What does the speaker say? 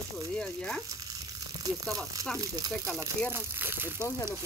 8 días ya y está bastante seca la tierra. Entonces lo que